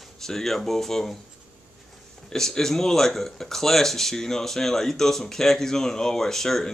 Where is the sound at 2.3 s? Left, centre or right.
Centre.